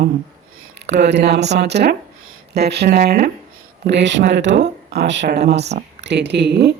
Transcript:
క్రోధినామ సంవత్సరం, దక్షిణాయనం, గ్రీష్మ ఋతువు, ఆషాఢమాసం, తిథి.